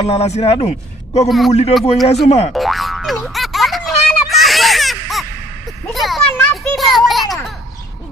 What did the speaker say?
Lala sina ɗum. Ko ko mi wulli ɗo fof yeeso ma. Ko ɗum mi haala ma koy. Mi sikko na fii ma waɗana.